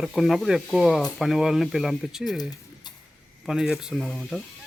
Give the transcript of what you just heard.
Work ఉన్నప్పుడు ఎక్కువ పని వాళ్ళని పిలిపించి పని చేపిస్తున్నారు అనమాట.